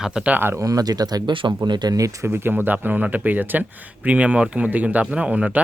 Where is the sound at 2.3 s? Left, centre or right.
Right.